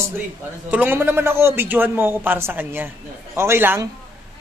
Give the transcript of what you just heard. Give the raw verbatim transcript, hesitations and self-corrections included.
Tulungan mo naman ako, videohan mo ako para sa kanya. Okay lang?